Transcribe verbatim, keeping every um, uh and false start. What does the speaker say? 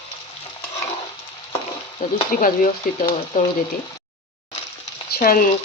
तर दुसरी बाजू व्यवस्थित तळू देते. छान.